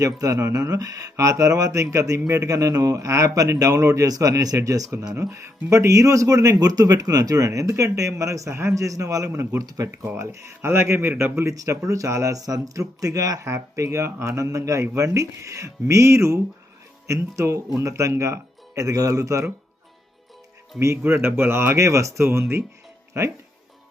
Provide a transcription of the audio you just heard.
చెప్తాను అన్నాను. ఆ తర్వాత ఇంకా ఇమ్మీడియట్గా నేను యాప్ అని డౌన్లోడ్ చేసుకొని అన్నీ సెట్ చేసుకున్నాను. బట్ ఈరోజు కూడా నేను గుర్తు పెట్టుకున్నాను చూడండి. ఎందుకంటే మనకు సహాయం చేసిన వాళ్ళకి మనం గుర్తు పెట్టుకోవాలి. అలాగే మీరు డబ్బులు ఇచ్చేటప్పుడు చాలా సంతృప్తిగా, హ్యాపీగా, ఆనందంగా ఇవ్వండి. మీరు ఎంతో ఉన్నతంగా ఎదగగలుగుతారు. మీకు కూడా డబ్బు అలాగే వస్తూ ఉంది. రైట్?